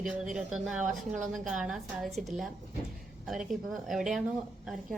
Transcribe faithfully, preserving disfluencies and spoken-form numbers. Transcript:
ഇരുപത് ഇരുപത്തൊന്ന് ആ വർഷങ്ങളൊന്നും കാണാൻ സാധിച്ചിട്ടില്ല. അവരൊക്കെ ഇപ്പോൾ എവിടെയാണോ അവരൊക്കെ.